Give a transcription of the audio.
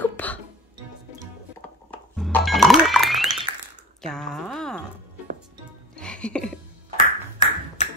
이것 봐. 야.